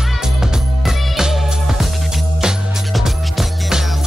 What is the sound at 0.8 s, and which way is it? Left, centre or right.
Music, centre.